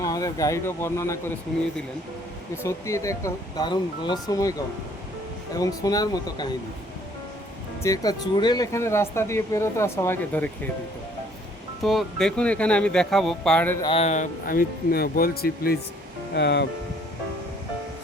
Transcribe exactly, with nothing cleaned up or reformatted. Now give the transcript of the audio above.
আমাদের গাইডও বর্ণনা করে শুনিয়ে দিলেন যে সত্যি এটা একটা দারুণ রহস্যময় গল্প এবং শোনার মতো কাহিনী, যে একটা চুড়েল এখানে রাস্তা দিয়ে পেরোতো আর সবাইকে ধরে খেয়ে দিত। তো দেখুন, এখানে আমি দেখাবো পাহাড়ের, আমি বলছি প্লিজ।